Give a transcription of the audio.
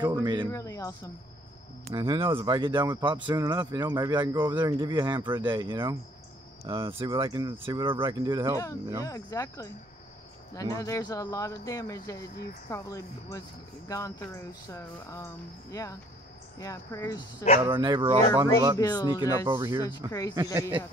Cool to meet him. Really awesome. And who knows, if I get done with Pop soon enough, you know, maybe I can go over there and give you a hand for a day, you know. See whatever I can do to help, you know. Yeah, exactly. I know there's a lot of damage that you've probably was gone through, so yeah, prayers to Got our neighbor all bundled up and sneaking up over here. It's crazy that you have.